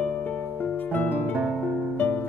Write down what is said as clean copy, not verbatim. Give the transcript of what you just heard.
(no speech)